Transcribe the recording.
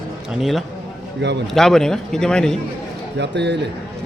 आणि हिला? गाभण. गाभण आहे का? किती महिन्याची? आता यायले.